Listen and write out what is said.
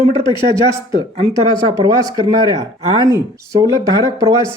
किलोमीटरपेक्षा जास्त अंतराचा प्रवास करणाऱ्या आणि सवलतधारक प्रवासी.